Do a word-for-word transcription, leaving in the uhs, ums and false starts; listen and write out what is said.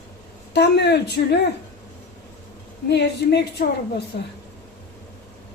Tam ölçülü mercimek çorbası.